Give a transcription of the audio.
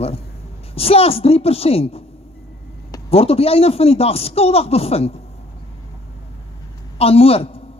Slegs 3% word op die einde van die dag skuldig bevind aan moord.